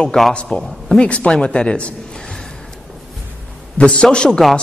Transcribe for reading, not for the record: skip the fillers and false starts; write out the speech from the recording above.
Gospel. Let me explain what that is. The social gospel.